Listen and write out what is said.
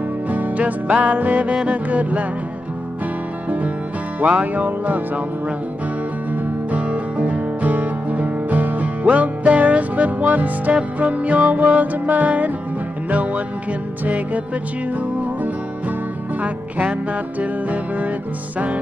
Just by living a good life while your love's on the run. Well, there is but one step from your world to mine, and no one can take it but you. I cannot deliver it, sign.